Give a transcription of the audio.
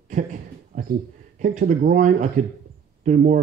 Kick. I can kick to the groin. I could do more.